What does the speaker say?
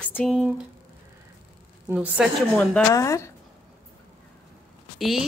16, no sétimo andar. E